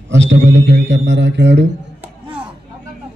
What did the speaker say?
अष्टपैलू खेळ करणारा खेळाडू.